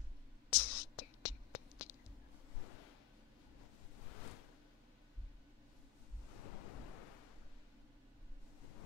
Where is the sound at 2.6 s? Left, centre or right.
Left.